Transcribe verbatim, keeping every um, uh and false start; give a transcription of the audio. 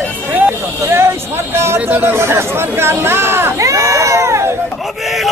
এই সরকার জনগণের সরকার না।